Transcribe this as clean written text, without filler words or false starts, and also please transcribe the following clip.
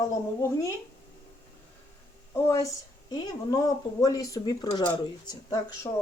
Малому вогні. Ось, і воно поволі собі прожарується. Так що.